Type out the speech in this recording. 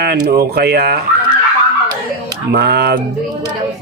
O kaya mag.